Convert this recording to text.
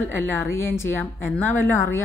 എല്ലാം അറിയുകയും ചെയ്യാം. എന്നാൽ വല്ലതും അറിയാം.